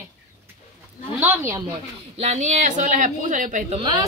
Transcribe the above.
No, mi amor. La niña sola se puso, le un pedacito más.